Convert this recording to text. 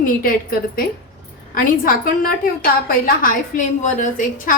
मीठ ॲड करते आणि झाकण न ठेवता पहिला हाय फ्लेमवरच एक छान.